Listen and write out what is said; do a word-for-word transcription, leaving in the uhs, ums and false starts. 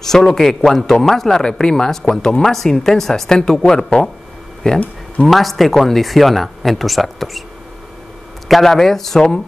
Solo que cuanto más la reprimas, cuanto más intensa esté en tu cuerpo, ¿bien?, más te condiciona en tus actos. Cada vez son